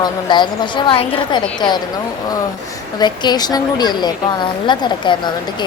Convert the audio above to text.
പോകണമെന്നുണ്ടായിരുന്നു. പക്ഷേ ഭയങ്കര തിരക്കായിരുന്നു. വെക്കേഷനും കൂടിയല്ലേ, അപ്പോൾ നല്ല തിരക്കായിരുന്നു. അതുകൊണ്ട്.